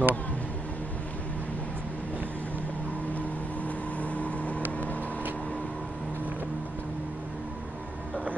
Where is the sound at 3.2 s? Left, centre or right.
Left.